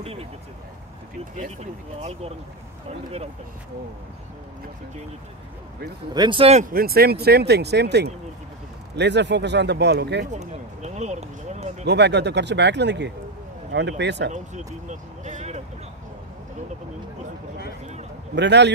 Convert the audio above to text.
Rinson, same thing, same thing. Laser focus on the ball, okay? Go back, കുറച്ച് ബാക്കിൽ നിൽക്ക്, അവന്റെ പേസാ. Mrinal.